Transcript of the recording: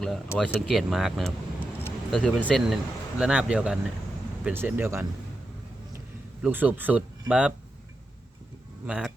แล้วเอาไว้สังเกต mark นะครับ ก็คือเป็นเส้นระนาบเดียวกันเนี่ยเป็นเส้นเดียวกัน ลูกสูบสุดปั๊บ mark.